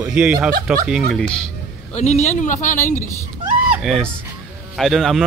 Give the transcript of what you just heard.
Here you have to talk English. Nini yenu mnafanya na English? Yes. I'm not.